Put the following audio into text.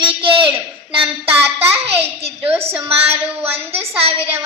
ಕೇಳು. ನಮ್ ತಾತ ಹೇಳ್ತಿದ್ರು, ಸುಮಾರು 1000.